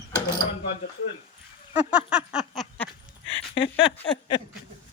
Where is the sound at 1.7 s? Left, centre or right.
Centre.